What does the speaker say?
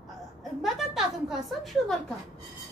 መጠጣትም ካሰብሽ መልካም።